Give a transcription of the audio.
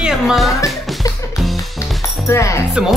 面吗？对。怎么？